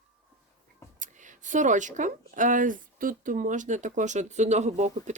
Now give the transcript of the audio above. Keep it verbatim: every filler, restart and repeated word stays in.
Сорочка. Е, Тут можна також от з одного боку під.